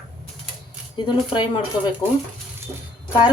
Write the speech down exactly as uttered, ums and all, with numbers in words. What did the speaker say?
ಇದನ್ನು ಫ್ರೈ ಮಾಡ್ಕೋಬೇಕು. ಖಾರ.